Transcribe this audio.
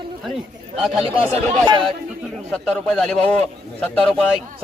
हा, खाली 65 रुपये, 70 रुपये झाले भाऊ, 70 रुपये.